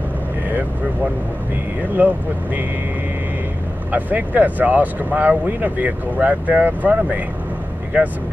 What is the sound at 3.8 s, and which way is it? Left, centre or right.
Speech, right.